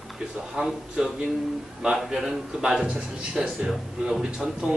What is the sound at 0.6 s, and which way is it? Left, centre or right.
A man's voice, centre.